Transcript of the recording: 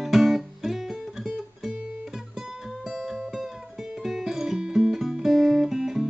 (no speech)